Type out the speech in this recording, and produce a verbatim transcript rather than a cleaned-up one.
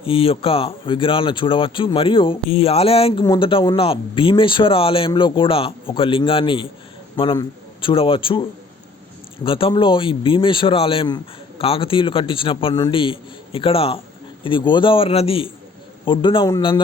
ఈ యొక్క విగ్రహాలను చూడవచ్చు. మరియు ఈ ఆలయానికి ముందట ఉన్న భీమేశ్వర ఆలయంలో కూడా ఒక లింగాన్ని మనం చూడవచ్చు. గతంలో ఈ భీమేశ్వర ఆలయం కాకతీయులు కట్టించినప్పటి నుండి ఇక్కడ ఇది గోదావరి నది ఒడ్డున ఉన్నందున.